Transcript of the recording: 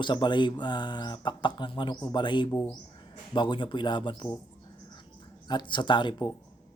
Sa pakpak ng manok o balahibo bago nyo po ilaban po. At sa tari po.